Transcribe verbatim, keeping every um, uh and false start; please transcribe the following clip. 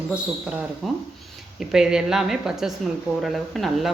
ரொம்ப சூப்பராக இருக்கும். இப்போ இது எல்லாமே பச்சை ஸ்மெல் போகிற அளவுக்கு நல்லா.